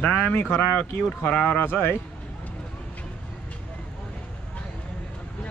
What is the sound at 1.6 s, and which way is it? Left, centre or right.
Speech, left.